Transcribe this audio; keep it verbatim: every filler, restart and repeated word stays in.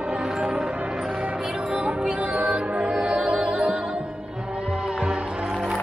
It won't be long now.